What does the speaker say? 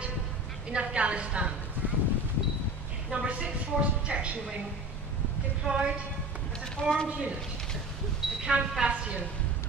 In Afghanistan. Number 6 Force Protection Wing deployed as a formed unit to Camp Bastion.